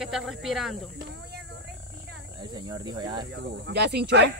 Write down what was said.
Está respirando. No, ya no respira. El señor dijo, ya estuvo. Ya se hinchó.